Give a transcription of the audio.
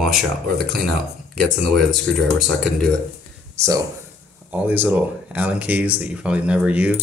Washout or the clean out gets in the way of the screwdriver, so I couldn't do it. So all these little Allen keys that you probably never use.